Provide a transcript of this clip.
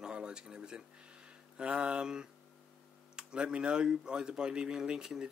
Highlighting and everything. Let me know either by leaving a link in the